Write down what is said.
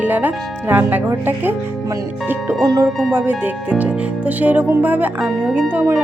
মহিলারা রান্নাঘরটাকে মানে একটু অন্যরকমভাবে দেখতে চায়। তো সেই রকমভাবে আমিও কিন্তু আমার।